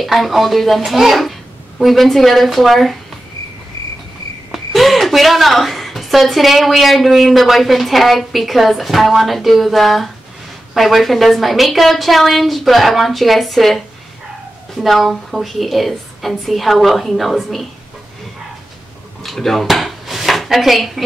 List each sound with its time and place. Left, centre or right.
0.0 s a woman's voice: centre
4.5 s a woman's voice: centre
19.2 s speech: centre